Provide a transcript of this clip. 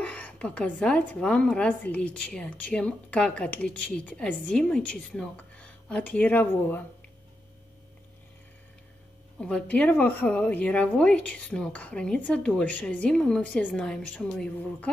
Показать вам различия, как отличить озимый чеснок от ярового. Во-первых, яровой чеснок хранится дольше. Озимый мы все знаем, что мы его.